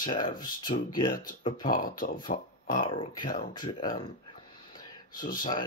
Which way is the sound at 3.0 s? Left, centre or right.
Centre.